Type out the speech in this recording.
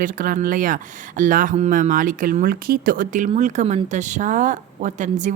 இருக்கிறான் இல்லையா? அல்லாஹும்ம மாலிக்கல் முல்கி துஅத்தில் முல்க மன் தஷா வ தன்சி.